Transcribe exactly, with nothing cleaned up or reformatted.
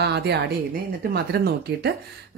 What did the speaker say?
ആദ്യം ആഡ് ചെയ്യുന്നത്. എന്നിട്ട് മധുരം നോക്കിയിട്ട്.